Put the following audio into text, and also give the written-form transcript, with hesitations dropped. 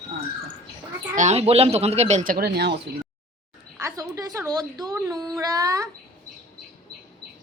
আচ্ছা, আমি বললাম তো ওখান থেকে বেলচা করে নেওয়া অসুবিধা। আচ্ছা, উঠে এসো, রোদ্দুর নোংরা।